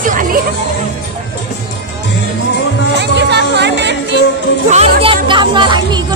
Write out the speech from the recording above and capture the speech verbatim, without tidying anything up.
Thank you sir for make me. काम नलाग्ने।